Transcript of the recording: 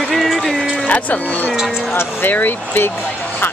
That's a very big.